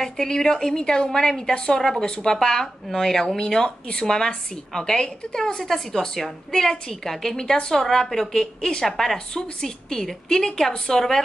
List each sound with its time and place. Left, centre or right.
0.0 s a woman's voice: centre
3.5 s a woman's voice: left
5.6 s a woman's voice: centre